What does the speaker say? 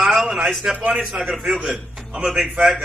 And I step on it, it's not going to feel good. I'm a big fat guy.